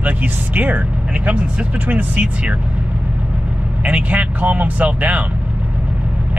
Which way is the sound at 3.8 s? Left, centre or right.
Right.